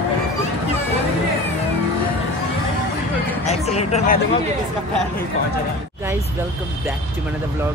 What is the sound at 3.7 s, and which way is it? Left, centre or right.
Speech, left.